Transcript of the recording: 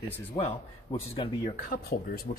This as well, which is going to be your cup holders, which